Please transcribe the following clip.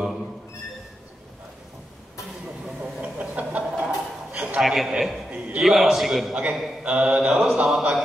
Kaget ya? Gimana Mas Igun? Oke, Daul, selamat pagi.